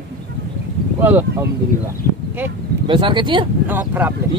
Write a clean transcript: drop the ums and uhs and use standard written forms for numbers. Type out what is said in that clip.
Alhamdulillah. Oke. Besar kecil? No problem.